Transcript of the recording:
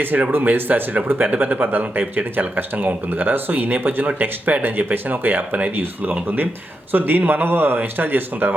చేసేటప్పుడు, మెయిల్స్ రాసేటప్పుడు పెద్ద పెద్ద పదాలను టైప్ చేయడం చాలా కష్టంగా ఉంటుంది కదా. సో ఈ నేపథ్యంలో టెక్స్ట్ ప్యాడ్ అని చెప్పేసి ఒక యాప్ అనేది యూస్ఫుల్గా ఉంటుంది. సో దీన్ని మనం ఇన్స్టాల్ చేసుకున్న తర్వాత